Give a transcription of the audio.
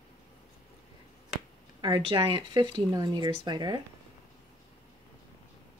Our giant 50 millimeter spider.